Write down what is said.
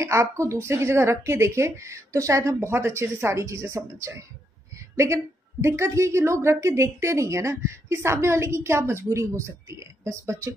आपको दूसरे की जगह रख के देखें तो शायद हम बहुत अच्छे से सारी चीज़ें समझ जाएं। लेकिन दिक्कत ये है कि लोग रख के देखते नहीं है ना कि सामने वाले की क्या मजबूरी हो सकती है। बस बच्चे।